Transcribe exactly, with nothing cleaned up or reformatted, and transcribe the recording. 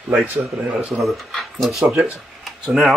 later, but anyway, that's another, another subject. So now.